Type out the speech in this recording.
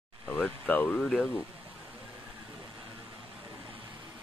അവ തവിട് റെഡിയാക്കും.